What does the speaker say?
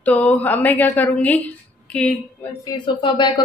तो अब मैं क्या करूँगी कि बस ये सोफ़ा बैक।